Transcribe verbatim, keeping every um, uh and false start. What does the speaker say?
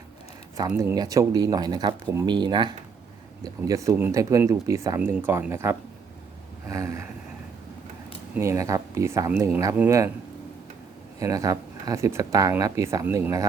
สามหนึ่งเนี่ยโชคดีหน่อยนะครับ ผมมีนะ เดี๋ยวผมจะซูมให้เพื่อนดูปีสามหนึ่งก่อนนะครับ อ่า นี่นะครับ ปีสามหนึ่งนะเพื่อนๆเนี่ยนะครับห้าสิบสตางค์นะปีสามหนึ่งนะครับ